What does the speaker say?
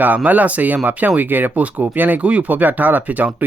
ကမတ်လ10ရက်မှာဖြန့်ဝေခဲ့တဲ့ post ကိုပြန်လည်ကူးယူဖော်ပြထားတာဖြစ်ကြောင်းတွေ့